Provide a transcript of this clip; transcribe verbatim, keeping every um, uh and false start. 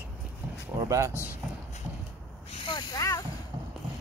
Or a bass. Or a trout.